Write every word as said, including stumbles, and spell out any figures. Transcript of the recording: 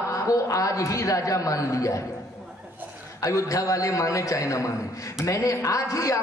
आपको आज ही राजा मान लिया है। अयोध्या वाले माने चाहे ना माने, मैंने आज ही।